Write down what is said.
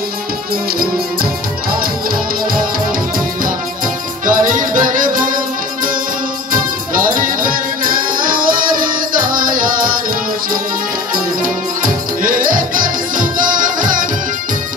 গরিবের বন্ধু, গরিবের নেওয়াজ, দয়ার সিন্ধু। হে সুবহান।